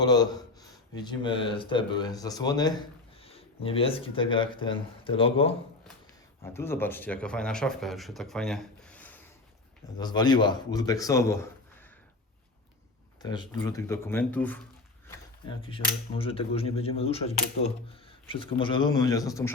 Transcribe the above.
Kolor widzimy, te były zasłony niebieski, tak jak te logo. A tu zobaczcie, jaka fajna szafka, już się tak fajnie rozwaliła urbexowo. Też dużo tych dokumentów. Jakieś, ale może tego już nie będziemy ruszać, bo to wszystko może runąć, a z tą.